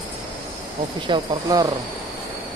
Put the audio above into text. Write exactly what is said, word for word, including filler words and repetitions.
Official partner.